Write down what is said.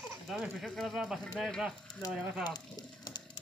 دا مې فکر کړه، بس دا دا.